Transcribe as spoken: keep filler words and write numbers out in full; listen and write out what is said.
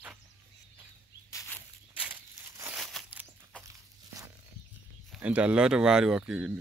And a lot of hard work.